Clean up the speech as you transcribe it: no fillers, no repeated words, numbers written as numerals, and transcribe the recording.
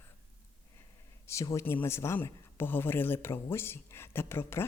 Сьогодні ми з вами поговорили про осінь та про